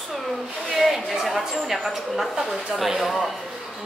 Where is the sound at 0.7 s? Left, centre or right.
Centre.